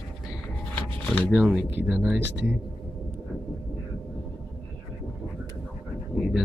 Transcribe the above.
Понеделник, 11.